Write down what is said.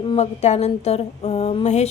मग त्यानंतर महेश.